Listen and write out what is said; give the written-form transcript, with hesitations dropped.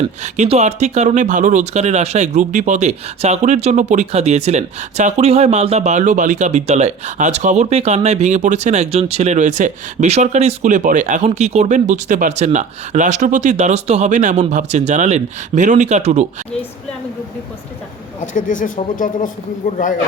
কিন্তু আর্থিক কারণে ভালো রোজগারের আশায় গ্রুপ ডি পদে চাকুরির জন্য পরীক্ষা দিয়েছিলেন। চাকুরি হয় মালদা বার্লো বালিকা বিদ্যালয়ে। আজ খবর পেয়ে কান্নায় ভেঙে পড়েছেন। একজন ছেলে রয়েছে, বেসরকারি স্কুলে পড়ে। এখন কি করবেন বুঝতে পারছেন না। রাষ্ট্রপতির দ্বারস্থ হবেন এমন ভাবছেন, জানালেন ভেরোনিকা টুডু। এই স্কুলে আমি গ্রুপ ডি পোস্টে চাকরি করি। আজকে দেশের সর্বোচ্চ আদালত সুপ্রিম কোর্ট রায়।